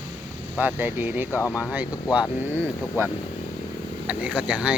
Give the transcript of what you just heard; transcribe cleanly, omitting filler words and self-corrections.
ป้าใจดีนี่ก็เอามาให้ทุกวันทุกวัน อันนี้ก็จะให้